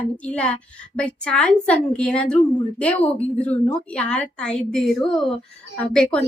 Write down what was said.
ಇಲ್ಲ by chance ಹಂಗೇನಾದರೂ ಮುರಿದೇ ಹೋಗಿದ್ರು ಯಾರ ತಾಯಿದ್ದೀರು ಬೇಕು.